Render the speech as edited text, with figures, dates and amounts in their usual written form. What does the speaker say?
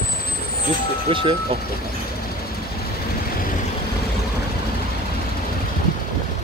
Which? Oh.